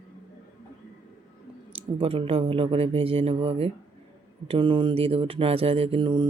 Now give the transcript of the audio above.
পটলটা ভালো করে ভেজে নেবো আগে। একটু নুন দিয়ে দেবো, একটু নাড়াচাড়া দিয়ে নুন।